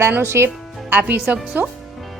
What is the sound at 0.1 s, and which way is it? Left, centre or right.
Speech, right.